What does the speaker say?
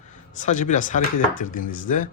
Sadece biraz hareket ettirdiğinizde.